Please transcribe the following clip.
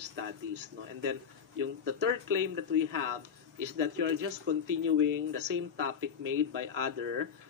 Studies, no? And then yung the third claim that we have is that you are just continuing the same topic made by other